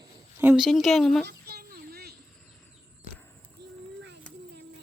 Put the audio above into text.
ให้บุชินแกงหน่อไม้